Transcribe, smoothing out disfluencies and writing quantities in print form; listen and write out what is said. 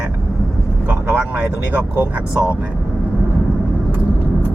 ก็ระวังหน่อยตรงนี้ก็โค้งหักศอกนะ